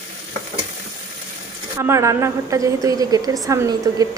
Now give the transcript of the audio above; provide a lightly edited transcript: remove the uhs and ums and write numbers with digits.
আমার রান্নাঘরটা যেহেতু এই যে গেটের সামনেই, তো গেট।